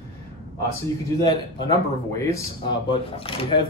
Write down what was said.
So you can do that a number of ways, but we have